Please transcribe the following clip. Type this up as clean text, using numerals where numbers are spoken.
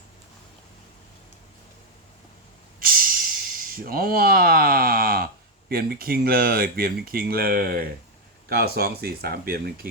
อ๋อว่าเปลี่ยนเป็น king เลย เปลี่ยนเป็น king เลย9243เปลี่ยนเป็น king.